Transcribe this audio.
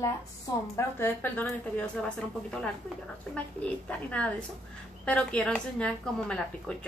La sombra, ustedes perdonen, este video se va a hacer un poquito largo, yo no soy maquillista ni nada de eso, pero quiero enseñar cómo me la aplico yo.